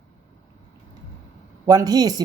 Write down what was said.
วันที่